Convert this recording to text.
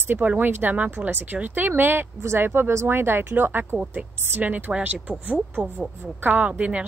Restez pas loin, évidemment, pour la sécurité, mais vous n'avez pas besoin d'être là à côté. Si le nettoyage est pour vous, pour vos corps d'énergie,